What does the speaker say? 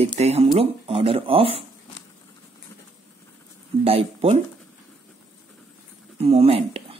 देखते हैं हम लोग order of dipole moment.